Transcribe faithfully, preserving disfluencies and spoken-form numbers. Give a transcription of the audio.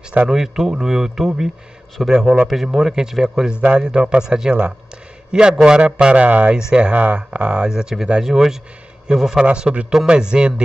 Está no YouTube, no YouTube sobre a Rua Lopes de Moura. Quem tiver curiosidade, dá uma passadinha lá. E agora, para encerrar as atividades de hoje, eu vou falar sobre Thomas Ender.